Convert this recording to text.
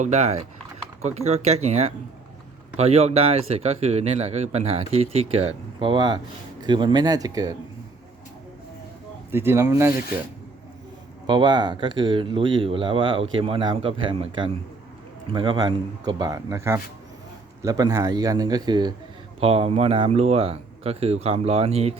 กได้ ก็แก๊กก็แก๊กอย่างเงี้ย พอโยกได้เสร็จก็คือนี่แหละก็คือปัญหาที่เกิด เพราะว่าคือมันไม่น่าจะเกิด จริงๆแล้วมันน่าจะเกิด เพราะว่าก็คือรู้อยู่แล้วว่าโอเคหม้อน้ำก็แพงเหมือนกัน มันก็1,000 กว่าบาทนะครับ และปัญหาอีกอันหนึ่งก็คือ พอหม้อน้ำรั่วก็คือความร้อน heat.